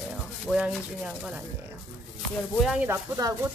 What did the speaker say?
모양이 중요한 건 아니에요. 이걸 모양이 나쁘다고.